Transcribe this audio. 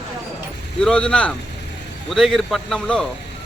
ఈ రోజున ఉదయగిరి పట్టణంలో